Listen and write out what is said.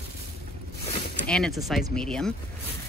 And it's a size medium.